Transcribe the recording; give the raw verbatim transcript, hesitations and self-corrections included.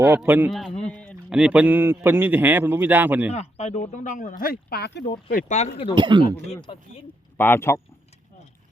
เพิ่น อันนี้เพิ่นเพิ่นมีแต่แหเพิ่นบ่มีด่างเพิ่นนี่ ไปโดดดองๆเลยนะเฮ้ยปลาขึ้นโดด เฮ้ยปลาก็กระโดด ปลาช็อก